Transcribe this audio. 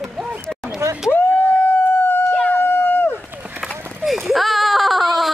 Oh!